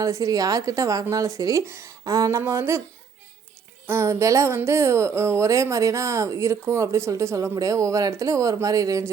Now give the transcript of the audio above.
சரி, யார்கிட்ட வாங்கினாலும் சரி, நம்ம வந்து விலை வந்து ஒரே மாதிரினா இருக்கும் அப்படின்னு சொல்லிட்டு சொல்ல முடியாது. ஒவ்வொரு இடத்துல ஒவ்வொரு மாதிரி ரேஞ்ச்.